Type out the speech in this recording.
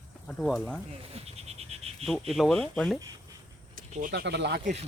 అటు వాళ్ళ ఇటు ఇట్లా పోదా బండి? పోతే అక్కడ లాకేసి.